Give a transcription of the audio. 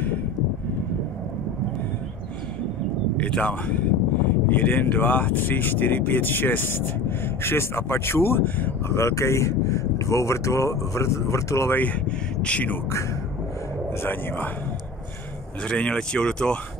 Je tam 1, 2, 3, 4, 5, 6. 6 Apačů a velký dvouvrtulový Chinook za nima. Zřejmě letí do toho.